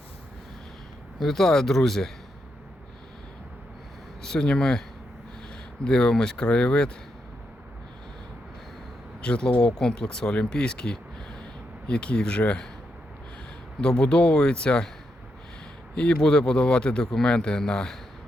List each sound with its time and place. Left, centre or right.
1.2 s speech: centre
4.2 s speech: centre
5.8 s speech: centre
9.2 s speech: centre
13.8 s speech: centre
16.0 s speech: centre